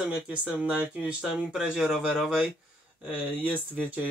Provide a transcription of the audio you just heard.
Jak jestem na jakiejś tam imprezie rowerowej, jest, wiecie,